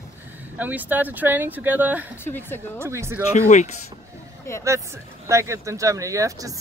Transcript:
And we started training together 2 weeks ago. 2 weeks ago. 2 weeks. Yeah. That's like it in Germany. You have to